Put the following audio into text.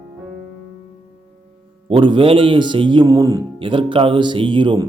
ஒரு வேலையை செய்யும் முன் எதற்காக செய்கிறோம்?